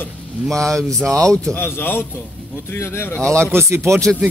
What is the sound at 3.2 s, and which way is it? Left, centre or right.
Speech, left.